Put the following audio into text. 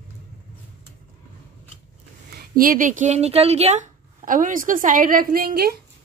ये देखिए निकल गया। अब हम इसको साइड रख लेंगे।